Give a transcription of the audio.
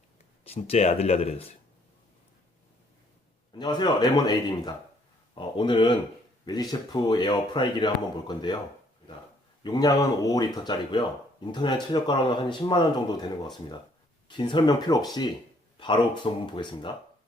진짜 야들야들해졌어요. 안녕하세요, 레몬 에이디입니다. 오늘은 매직셰프 에어 프라이기를 한번 볼 건데요. 용량은 5리터짜리고요. 인터넷 최저가로는 한 10만원 정도 되는 것 같습니다. 긴 설명 필요 없이 바로 구성품 보겠습니다.